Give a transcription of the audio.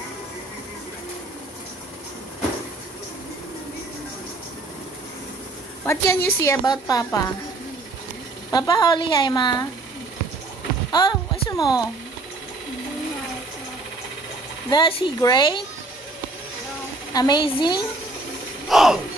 What can you see about Papa? Papa, 好厉害吗？哦，为什么？ Does he great? Amazing? Oh!